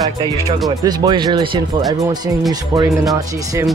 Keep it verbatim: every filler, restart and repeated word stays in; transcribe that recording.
Fact that you're struggling. This boy is really sinful. Everyone's seeing you supporting the Nazis, him.